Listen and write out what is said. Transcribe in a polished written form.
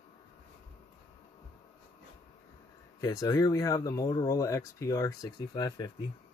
Okay, so here we have the Motorola XPR 6550.